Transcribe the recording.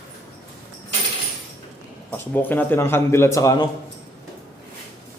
Pasubukin natin ang handle at saka ano.